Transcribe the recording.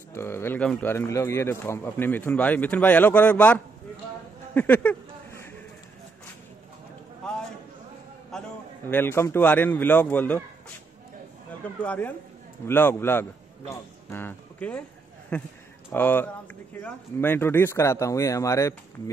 तो welcome to Aryan vlog. ये देखो हम अपने मिथुन भाई, मिथुन भाई हेलो करो एक बार। Hi, hello, welcome to Aryan vlog बोल दो। Welcome to Aryan vlog vlog. हाँ ओके। और मैं इंट्रोड्यूस कराता हूँ, ये हमारे।